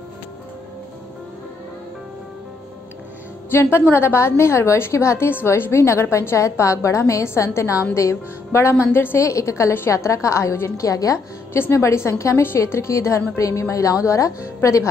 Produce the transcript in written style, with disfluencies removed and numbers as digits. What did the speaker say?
जनपद मुरादाबाद में हर वर्ष की भांति इस वर्ष भी नगर पंचायत पाकबड़ा में संत नामदेव बड़ा मंदिर से एक कलश यात्रा का आयोजन किया गया, जिसमें बड़ी संख्या में क्षेत्र की धर्म प्रेमी महिलाओं द्वारा प्रतिभाग।